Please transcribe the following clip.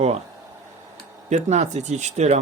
О, 15,4.